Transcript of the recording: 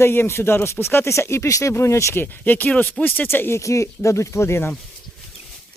Даємо сюди розпускатися, і пішли бруньочки, які розпустяться і які дадуть плоди нам.